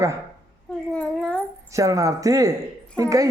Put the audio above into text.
ಶರಣಾರ್ಥಿ. ಹಿಂಗೆ ಕೈ.